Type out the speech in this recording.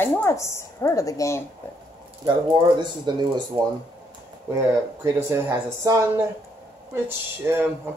I know I've heard of the game, but God of War, this is the newest one, where Kratos has a son, which I'm